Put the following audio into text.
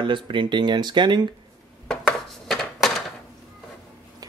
Wireless printing and scanning.